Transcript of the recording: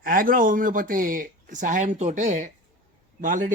Agro homeopathy సహాయంతో already.